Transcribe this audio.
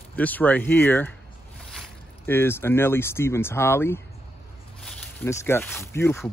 This right here is a Nellie Stevens holly, and it's got beautiful,